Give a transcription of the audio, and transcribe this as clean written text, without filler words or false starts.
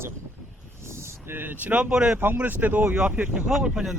예, 지난번에 방문했을 때도 이 앞에 이렇게 허허벌판이었는데.